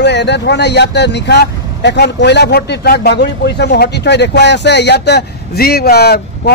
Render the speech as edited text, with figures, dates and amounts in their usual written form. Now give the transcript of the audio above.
এনেধৰণে ইয়াত নিশা এখন কয়লা ভৰ্তি ট্ৰাক বাগৰি পৰিছে, মোৰ সতীৰ্থই দেখুৱাই আছে। ইয়াত যি।